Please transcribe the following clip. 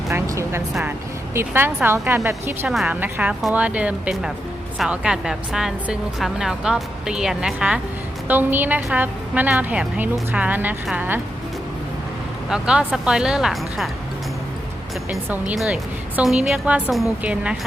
ตั้งคิ้วกันศาสตร์ติดตั้งเสาอากาศแบบครีบฉลามนะคะ เพราะว่าเดิมเป็นแบบเสาอากาศแบบสั้น ซึ่งลูกค้ามะนาวก็เปลี่ยนนะคะ ตรงนี้นะคะมะนาวแถมให้ลูกค้านะคะ แล้วก็สปอยเลอร์หลังค่ะ จะเป็นทรงนี้เลย ทรงนี้เรียกว่าทรงมูเกนนะคะ